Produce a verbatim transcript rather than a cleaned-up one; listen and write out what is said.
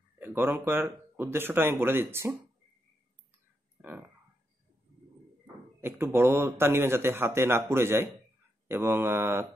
গরম করার উদ্দেশ্যটা আমি বলে দিচ্ছি। একটু বড় তার নেবেন যাতে হাতে না পুড়ে যায়, এবং